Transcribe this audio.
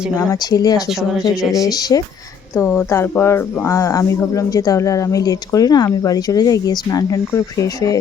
আমার ছেলে আর শ্বশুরমশাই চলে এসছে। তো তারপর আমি ভাবলাম যে তাহলে আর আমি লেট করি না, আমি বাড়ি চলে যাই, গিয়ে স্নান টান করে ফ্রেশ হয়ে।